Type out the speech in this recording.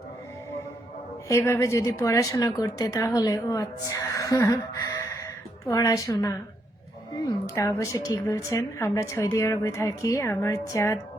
এইভাবে যদি পড়াশোনা করতে তাহলে, ও আচ্ছা, পড়াশোনা, তা অবশ্য ঠিক বলছেন। আমরা সৌদি আরবে থাকি, আমার চাঁদ।